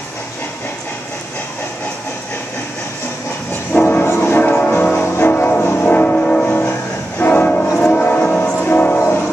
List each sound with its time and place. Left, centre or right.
3.7 s music: left
4.0 s music: left; by 6.7 s centre
7.2 s train: left
7.7 s music: centre